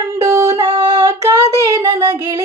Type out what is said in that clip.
ನಾ ಕಾದೆ ನನ್ನ.